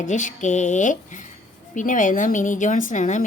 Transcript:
Rajesh KA. പിന്നെ വരുന്നത് mini ജോൺസണാണ്.